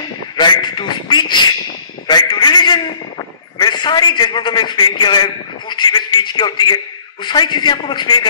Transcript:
Right to speech, right to religion. मैंने सारी जजमेंटों में एक्सप्लेन किया है। Food street में स्पीच क्या होती है, वो सारी चीजें आपको एक्सप्लेन।